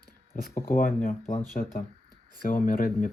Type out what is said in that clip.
Розпакування планшета Xiaomi Redmi.